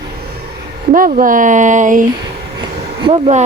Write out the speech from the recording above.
Bye-bye. Bye-bye.